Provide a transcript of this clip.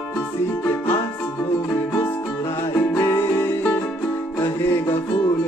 किसी के आंसुओं में मुस्कुराएंगे, कहेगा फूल।